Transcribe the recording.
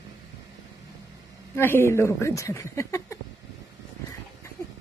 Nahilo ka dyan.